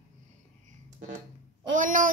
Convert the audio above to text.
Ono.